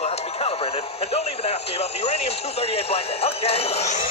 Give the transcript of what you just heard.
Will have to be calibrated, and don't even ask me about the uranium-238 blanket. Okay.